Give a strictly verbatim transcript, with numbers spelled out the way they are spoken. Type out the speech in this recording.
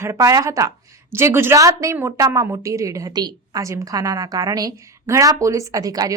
ઝડપાયા હતા, જે ગુજરાતની મોટામાં મોટી રેડ હતી. આ જીમખાનાના કારણે ઘણા પોલીસ અધિકારીઓ.